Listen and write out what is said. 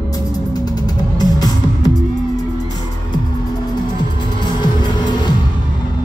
(no speech)